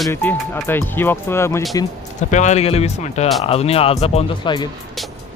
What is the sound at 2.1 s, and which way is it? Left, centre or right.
Speech, left.